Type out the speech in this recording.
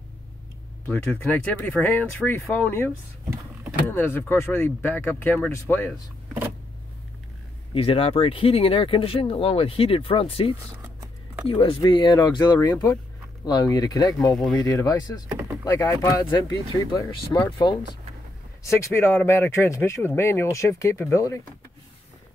Bluetooth connectivity for hands-free phone use. And that is, of course, where the backup camera display is. Easy to operate heating and air conditioning, along with heated front seats, USB and auxiliary input, allowing you to connect mobile media devices like iPods, MP3 players, smartphones. 6-speed automatic transmission with manual shift capability.